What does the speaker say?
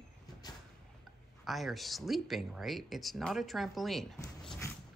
I are sleeping, right? It's not a trampoline.